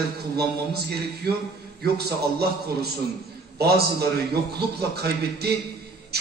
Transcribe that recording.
Kullanmamız gerekiyor. Yoksa Allah korusun bazıları yoklukla kaybetti.